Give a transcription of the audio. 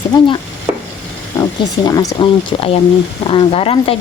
Banyak. Okey, saya nak masukkan cube ayam ni. Garam tadi.